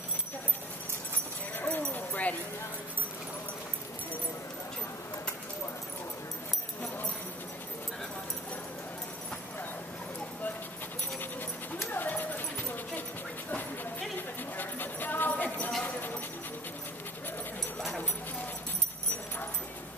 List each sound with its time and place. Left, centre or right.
1.6 s clip-clop: left
11.9 s dog: left
14.6 s dog: left